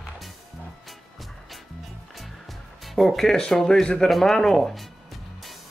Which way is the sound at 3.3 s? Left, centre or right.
Centre.